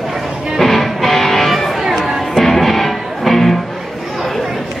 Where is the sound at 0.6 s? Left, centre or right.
Centre.